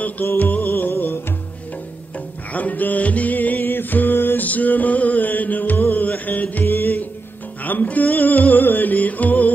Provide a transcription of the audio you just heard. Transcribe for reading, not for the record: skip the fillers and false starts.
قوى. عمداني في الزمان وحدي، عمداني.